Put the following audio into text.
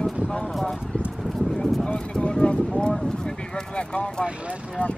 Columbine. We have the posted order on the board. We're going to be running that Columbine directly after.